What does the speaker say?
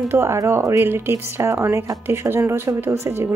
কিন্তু আরও রিলেটিভসরা, অনেক আত্মীয় স্বজনরাও ছবি তুলছে, যেগুলো।